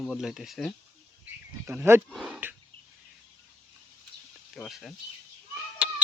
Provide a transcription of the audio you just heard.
বদলাইতেছে। দেখতে পাচ্ছেন।